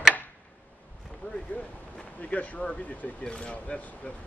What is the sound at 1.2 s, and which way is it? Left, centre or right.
Speech, left.